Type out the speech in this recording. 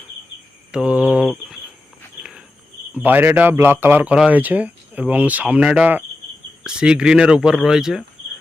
তো বাইরেটা black colour করা হয়েছে এবং সামনেটা সি গ্রিনের উপর রয়েছে।